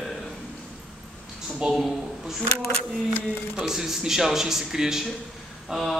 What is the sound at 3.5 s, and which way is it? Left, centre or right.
Speech, centre.